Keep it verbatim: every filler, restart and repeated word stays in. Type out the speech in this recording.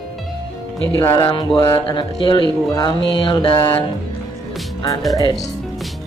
Ini dilarang buat anak kecil, ibu hamil, dan underage.